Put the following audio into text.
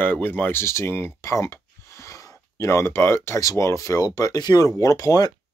With my existing pump, you know, on the boat, it takes a while to fill. But if you're at a water point,